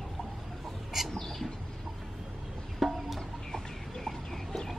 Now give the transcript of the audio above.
(no speech)